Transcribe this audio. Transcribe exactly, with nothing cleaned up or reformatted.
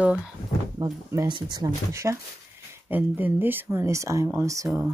Mag-message lang ko siya. And then this one is I'm also